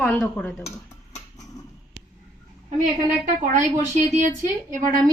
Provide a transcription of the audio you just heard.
বন্ধ করে দেব। আমি এখানে একটা কড়াই বসিয়ে দিয়েছি। এবার আমি